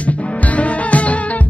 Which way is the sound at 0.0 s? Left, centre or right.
Left.